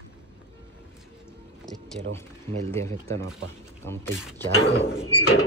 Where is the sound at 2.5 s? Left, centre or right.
Centre.